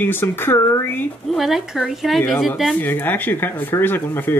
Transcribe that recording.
Some curry. Ooh, I like curry. Can I visit them? Yeah, actually, curry's like one of my favorite.